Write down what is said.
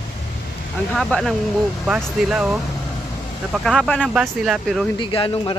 Ang haba ng bus nila, oh. Napakahaba ng bus nila pero hindi ganong marami.